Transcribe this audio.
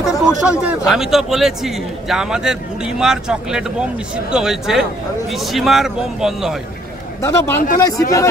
কৌশল যে আমি তো বলেছি যে আমাদের বুড়িমার চকলেট বোম নিষিদ্ধ হয়েছে, পিসিমার বোম বন্ধ হয়নি। দাদা, বানতলায় সিপিএম।